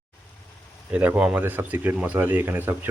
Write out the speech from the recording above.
এ দেখো, আমাদের সব সিক্রেট মশলা দিয়ে এখানে সব।